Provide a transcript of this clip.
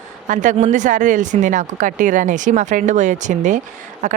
అంతకుముందు సారి తెలిసింది నాకు కట్టిర్రు అనేసి. మా ఫ్రెండ్ పోయి వచ్చింది అక్కడ.